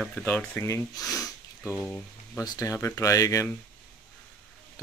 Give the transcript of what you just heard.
Without singing. तो बस यहाँ पे ट्राई अगेन। तो।